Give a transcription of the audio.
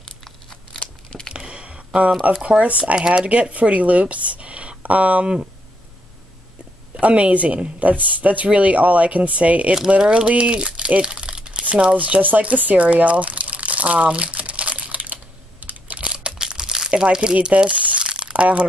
Of course, I had to get Frooty Loops. Amazing. That's really all I can say. It literally, it smells just like the cereal. If I could eat this, I